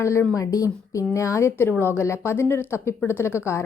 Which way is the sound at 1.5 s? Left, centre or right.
Left.